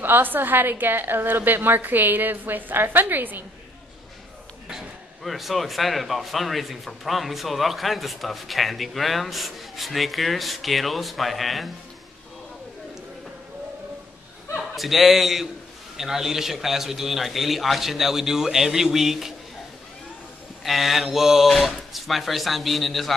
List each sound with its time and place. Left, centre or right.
0.0 s a woman's voice: right
5.2 s a man's voice: centre
14.8 s a man's voice: centre
20.6 s a man's voice: centre